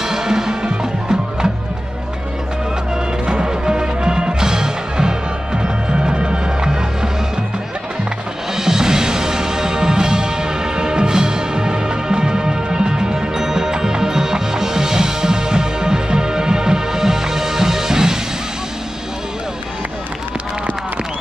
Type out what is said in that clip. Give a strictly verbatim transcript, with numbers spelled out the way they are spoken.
(no speech)